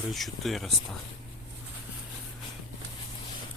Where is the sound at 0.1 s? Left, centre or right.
Centre.